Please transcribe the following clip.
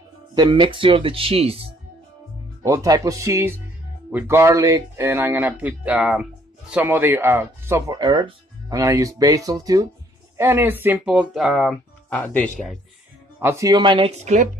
The mixture of the cheese, all type of cheese with garlic, and I'm gonna put some of the sulfur herbs. I'm gonna use basil too, and it's simple dish, guys. I'll see you in my next clip.